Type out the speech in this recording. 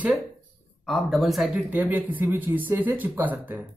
आप double sided tape या किसी भी चीज से इसे चिपका सकते हैं।